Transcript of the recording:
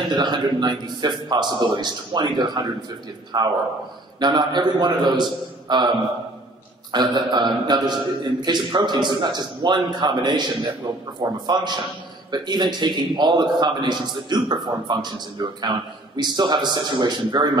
To the 195th possibilities, 20 to the 150th power. Now, not every one of those, now there's, in the case of proteins, there's not just one combination that will perform a function, but even taking all the combinations that do perform functions into account, we still have a situation very